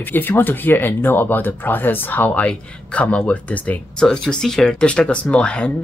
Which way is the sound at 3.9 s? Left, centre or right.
Centre.